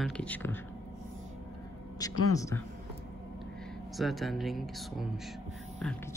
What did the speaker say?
Belki çıkar. Çıkmaz da. Zaten rengi solmuş. Belki.